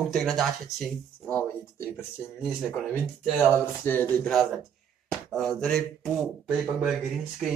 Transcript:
Kooutek natáčecí, no vidíte, tady prostě nic jako nevidíte, ale prostě je tady drahá zeď. Tady pak bude green screen.